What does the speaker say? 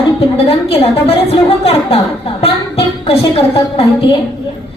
आणि पिंडदान केलं. आता बरेच लोक करतात, पण ते कसे करतात माहितीये?